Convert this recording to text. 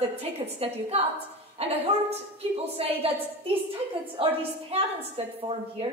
The tickets that you got. And I heard people say that these tickets are these patterns that form here.